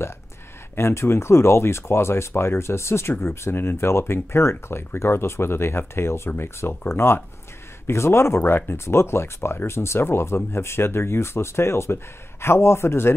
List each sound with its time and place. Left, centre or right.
0.7 s speech: left